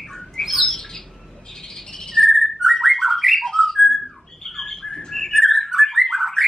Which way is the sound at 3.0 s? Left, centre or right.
Centre.